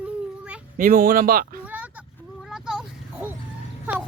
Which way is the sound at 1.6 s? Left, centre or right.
Centre.